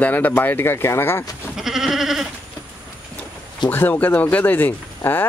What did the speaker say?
දැනට බය ටිකක් යනකම්. මොකද ඉතින් ඈ?